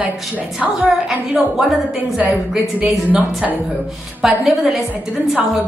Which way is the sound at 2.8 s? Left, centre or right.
Right.